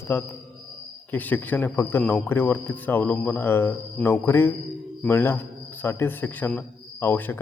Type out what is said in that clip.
असतात की शिक्षण हे फक्त नोकरीवरतीच अवलंबून, नोकरी मिळण्यासाठीच शिक्षण आवश्यक.